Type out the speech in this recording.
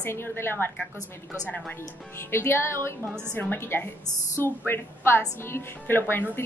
Senior de la marca Cosméticos Ana María. El día de hoy vamos a hacer un maquillaje súper fácil que lo pueden utilizar.